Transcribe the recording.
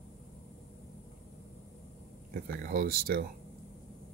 If I can hold it still.